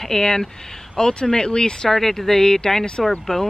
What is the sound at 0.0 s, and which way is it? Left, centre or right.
Speech, centre.